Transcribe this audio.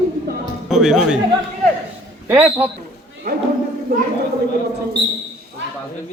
হবি হবি।